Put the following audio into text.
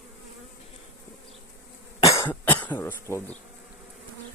Розплоду.